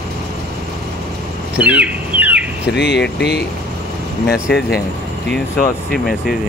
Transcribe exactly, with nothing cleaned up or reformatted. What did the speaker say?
Three three eighty message हैं, तीन सौ अस्सी मैसेज हैं।